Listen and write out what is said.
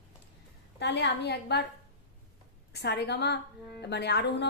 তাহলে আমি একবার সারেগামা মানে আরোহণ।